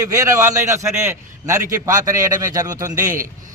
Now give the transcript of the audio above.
వేరే వాళ్ళైనా సరే నరికి పాతరేయడమే జరుగుతుంది.